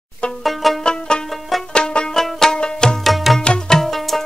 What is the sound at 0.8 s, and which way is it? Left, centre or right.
Music, left.